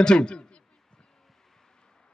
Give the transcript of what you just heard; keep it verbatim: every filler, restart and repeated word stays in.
Two.